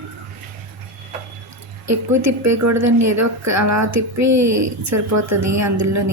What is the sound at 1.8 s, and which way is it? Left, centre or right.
A woman's voice, right.